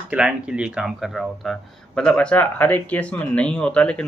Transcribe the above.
Client के लिए काम कर रहा होता है। मतलब ऐसा हर एक केस में नहीं होता, लेकिन।